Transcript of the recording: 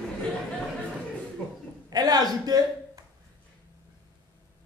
Elle a ajouté.